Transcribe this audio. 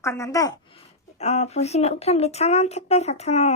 갔는데 보시면 우편비 1,000원, 택배 4,000원.